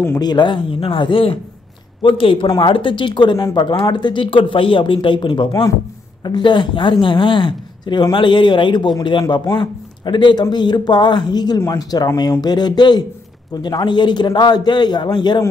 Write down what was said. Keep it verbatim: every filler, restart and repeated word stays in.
முடியல, என்னடா அது? ஓகே, இப்போ நம்ம அடுத்த சீட் கோட் என்னன்னு பார்க்கலாம். அடுத்த seat code five அப்படின்னு டைப் பண்ணி பார்ப்போம். அட யாருங்க அவன்? சரி, இவன் மேலே ஏறி ஒரு ரைடு போக முடியுதான்னு பார்ப்போம். அடடே தம்பி இருப்பா, ஈகிள் மான்ஸ்டர் ஆமாம் இவன் பேர். டேய் கொஞ்சம் நானும் ஏறிக்கிறேன்டா. டேய் அதெல்லாம் ஏற.